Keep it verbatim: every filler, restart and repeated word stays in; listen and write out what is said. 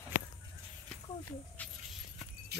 କୋଉଠି?